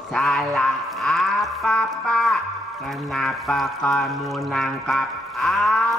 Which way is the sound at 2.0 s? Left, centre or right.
Centre.